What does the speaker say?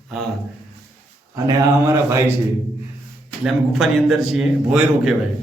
હા, અને આ અમારા ભાઈ છે. એટલે અમે ગુફાની અંદર છીએ, ભોયરું કહેવાય.